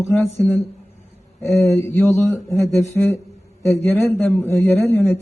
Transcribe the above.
Demokrasinin yolu, hedefi yerel yönetim.